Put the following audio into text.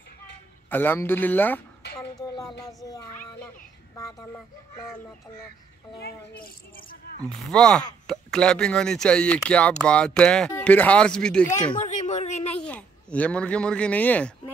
अल्हम्दुलिल्लाह। वाह, क्लैपिंग होनी चाहिए, क्या बात है। फिर हार्स भी देखते हैं। मुर्गी मुर्गी नहीं है। ये मुर्गी मुर्गी नहीं है।